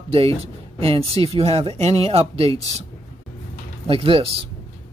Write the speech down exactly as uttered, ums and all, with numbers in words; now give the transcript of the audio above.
Update and see if you have any updates like this.